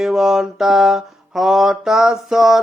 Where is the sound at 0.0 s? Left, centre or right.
Centre.